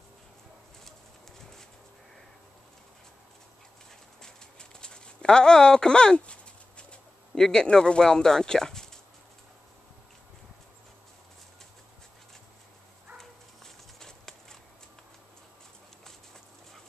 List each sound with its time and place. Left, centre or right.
4.2 s clip-clop: centre
7.6 s speech: centre
13.2 s a sound: centre